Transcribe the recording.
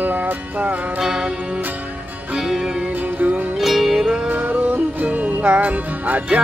Pelataran dilindungi reruntuhan ada.